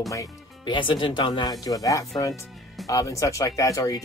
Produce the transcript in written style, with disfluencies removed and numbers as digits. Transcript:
Might be hesitant on that, do that front, and such like that, or you